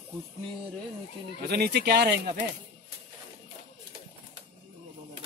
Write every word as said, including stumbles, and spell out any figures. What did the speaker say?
कुछ नहीं है रे नीचे नीचे. तो नीचे क्या रहेगा बे?